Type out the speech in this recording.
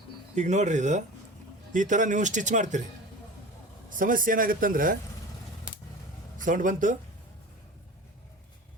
ಈಗ ನೋಡ್ರಿ, ಇದು ಈ ಥರ ನೀವು ಸ್ಟಿಚ್ ಮಾಡ್ತೀರಿ. ಸಮಸ್ಯೆ ಏನಾಗುತ್ತಂದ್ರೆ, ಸೌಂಡ್ ಬಂತು.